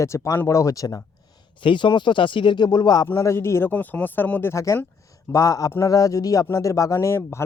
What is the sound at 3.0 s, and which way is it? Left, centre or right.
Speech, left.